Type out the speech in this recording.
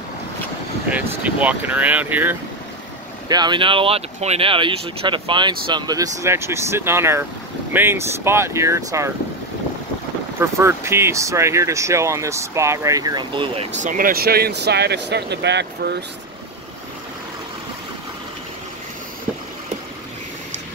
All right, just keep walking around here. Yeah, I mean, not a lot to point out. I usually try to find some, but this is actually sitting on our main spot here. It's our preferred piece right here to show on this spot right here on Blue Lake. So I'm going to show you inside. I start in the back first.